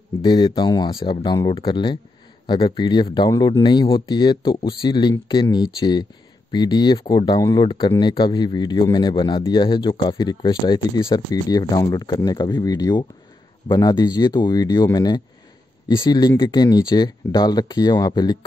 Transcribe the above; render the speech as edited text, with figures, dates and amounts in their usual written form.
दे देता हूँ, वहाँ से आप डाउनलोड कर लें। अगर PDF download नहीं होती है तो उसी लिंक के नीचे PDF को डाउनलोड करने का भी वीडियो मैंने बना दिया है, जो काफ़ी रिक्वेस्ट आई थी कि sir PDF download करने का भी वीडियो बना दीजिए, तो वीडियो मैंने इसी लिंक के नीचे डाल रखी है, वहाँ पे लिखा।